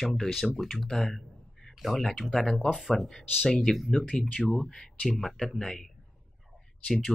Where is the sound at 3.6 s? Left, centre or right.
Centre.